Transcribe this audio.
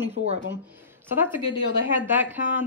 24 of them. So that's a good deal. They had that kind.